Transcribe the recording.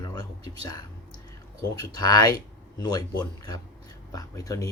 2563 โค้งสุดท้ายหน่วยบนครับ ฝากไว้เท่านี้